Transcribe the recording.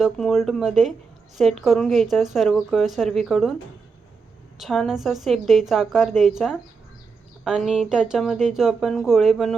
मोल्डमध्ये set करून घ्यायचा. सर्वीकडून छान असा शेप द्यायचा, आकार द्यायचा आणि त्याच्यामध्ये जो आपण गोळे बनवतो.